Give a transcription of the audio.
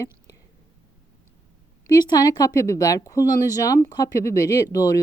Bir tane kapya biber kullanacağım. Kapya biberi doğruyorum.